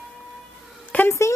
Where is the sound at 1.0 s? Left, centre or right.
Left.